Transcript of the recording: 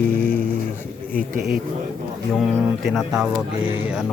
88 yung tinatawag eh ano.